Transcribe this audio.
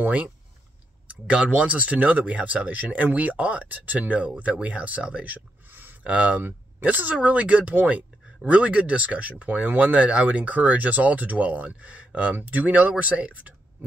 Point. God wants us to know that we have salvation, and we ought to know that we have salvation. This is a really good point, really good discussion point, and one that I would encourage us all to dwell on. Do we know that we're saved?